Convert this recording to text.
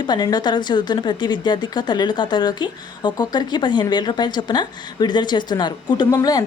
12వ తరగతి చదువుతున్న ప్రతి విద్యార్థి తల్లుల ఖాతాలోకి ఒక్కొక్కరికి 15,000 రూపాయల చొప్పున విడుదల చేస్తున్నారు. కుటుంబంలో.